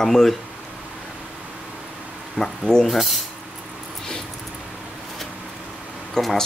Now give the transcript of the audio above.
30, mặt vuông ha, có mã.